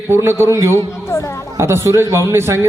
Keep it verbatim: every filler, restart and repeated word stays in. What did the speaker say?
पूर्ण करून घेऊ. आता सुरेश भाऊंनी सांगितलं.